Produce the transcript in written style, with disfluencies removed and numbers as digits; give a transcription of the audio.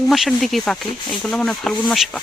মাসের দিকেই পাকে, এগুলো মনে হয় ফাল্গুন মাসে পাকে।